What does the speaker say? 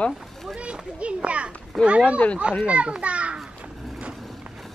우리 죽인 자. 왜 오한대는 다리를 안 줘? 엄마로다.